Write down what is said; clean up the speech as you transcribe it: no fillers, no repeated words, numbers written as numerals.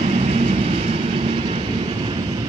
(no speech)